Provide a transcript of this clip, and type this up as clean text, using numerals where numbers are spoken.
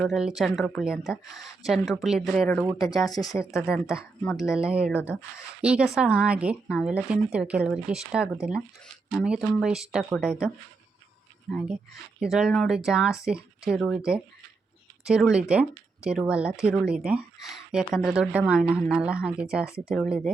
ಕೆಲವರಲ್ಲಿ ಚಂಡ್ರು ಪುಳಿ ಅಂತ. ಚಂಡ್ರು ಪುಳಿ ಇದ್ದರೆ ಎರಡು ಊಟ ಜಾಸ್ತಿ ಸೇರ್ತದೆ ಅಂತ ಮೊದಲೆಲ್ಲ ಹೇಳೋದು. ಈಗ ಸಹ ಹಾಗೆ ನಾವೆಲ್ಲ ತಿಂತೇವೆ, ಕೆಲವರಿಗೆ ಇಷ್ಟ ಆಗೋದಿಲ್ಲ, ನಮಗೆ ತುಂಬ ಇಷ್ಟ ಕೂಡ ಇದು. ಹಾಗೆ ಇದರಲ್ಲಿ ನೋಡಿ ಜಾಸ್ತಿ ತಿರುಳಿದೆ, ತಿರುವಲ್ಲ ತಿರುಳಿದೆ, ಯಾಕಂದರೆ ದೊಡ್ಡ ಮಾವಿನ ಹಣ್ಣಲ್ಲ, ಹಾಗೆ ಜಾಸ್ತಿ ತಿರುಳಿದೆ.